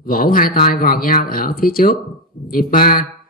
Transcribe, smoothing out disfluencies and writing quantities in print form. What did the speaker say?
Vỗ hai tay vào nhau ở phía trước. Nhịp 3.